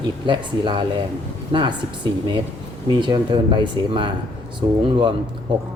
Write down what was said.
อิฐและศิลาแลง หน้า 14 เมตร มีเชิงเทินใบเสมา สูงรวม